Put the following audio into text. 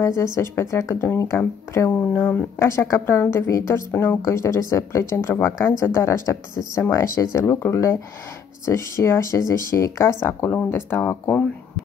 Să-și petreacă duminica împreună. Așa că planul de viitor spuneau că își doresc să plece într-o vacanță, dar așteaptă să se mai așeze lucrurile, să-și așeze și ei casa acolo unde stau acum.